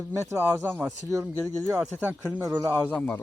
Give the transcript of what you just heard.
Metre arızam var. Siliyorum, geri geliyor. Artık klima röle arızam var.